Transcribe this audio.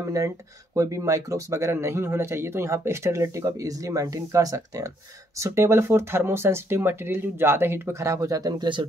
कोई भी माइक्रोब्स वगैरह नहीं होना चाहिए, तो यहाँ पे स्टेरिलिटी को आप इजीली मेंटेन कर सकते हैं। Suitable for thermosensitive material, जो ज़्यादा हीट पे खराब हो जाता है उनके लिए।